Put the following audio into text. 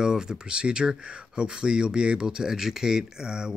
Of the procedure. Hopefully you'll be able to educate.